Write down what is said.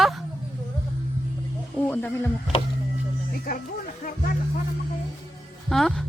Oo, ang dami lamok. May kargo na, karga na, para naman kayo. Ha?